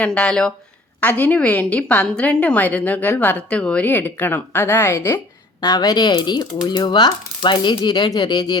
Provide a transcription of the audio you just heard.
കണ്ടാലോ? അതിനു വേണ്ടി 12 മരുന്നുകൾ വറുത്ത് കോരി എടുക്കണം. അതായത് നവരയരി, ഉലുവ, വലിയ ജീരകം, ചെറിയ ജീരകം.